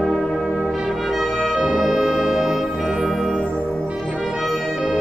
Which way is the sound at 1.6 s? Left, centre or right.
Centre.